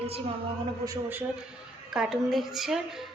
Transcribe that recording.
মামা এখনো বসে বসে কার্টুন দেখছে।